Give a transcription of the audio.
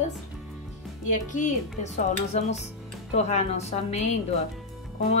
E aqui, pessoal, nós vamos torrar nossa amêndoa com